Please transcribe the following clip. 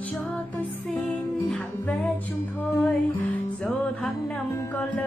Cho tôi xin hạng vé chung thôi, dẫu tháng năm có.